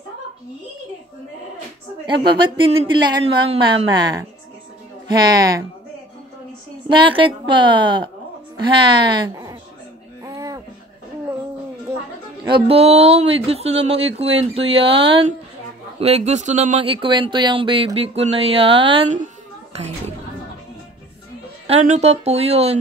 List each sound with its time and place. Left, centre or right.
2.2 s speech: centre
6.9 s a woman's voice: centre
10.2 s a sound: centre
12.4 s speech: centre
21.6 s speech: right